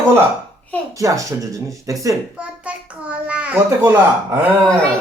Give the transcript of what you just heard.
কলা। কি আশ্চর্য জিনিস, দেখছেন? কত কলা। কত কলা, হ্যাঁ।